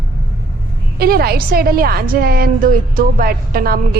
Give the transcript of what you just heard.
ಇಲ್ಲಿ ರೈಟ್ ಸೈಡಲ್ಲಿ ಆಂಜನೇಯಂದು ಇತ್ತು, ಬಟ್ ನಮಗೆ.